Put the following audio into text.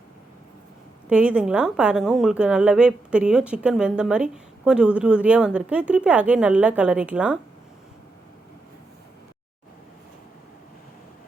தெரியுதுங்களா? பாருங்கள், உங்களுக்கு நல்லாவே தெரியும் சிக்கன் வெந்த மாதிரி கொஞ்சம் உதிரி உதிரியாக வந்திருக்கு. திருப்பி அகைன் நல்லா கலரிக்கலாம்.